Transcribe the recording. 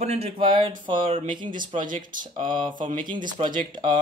Component required for making this project are.